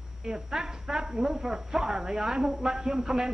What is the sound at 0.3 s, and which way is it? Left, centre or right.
Speech, centre.